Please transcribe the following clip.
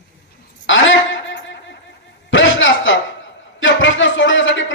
अनेक प्रश्न असतात, ते प्रश्न सोडवण्यासाठी.